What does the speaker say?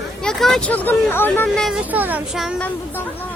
Yok ama çılgın orman meyvesi oluyorum. Şu an ben buradan bulamam.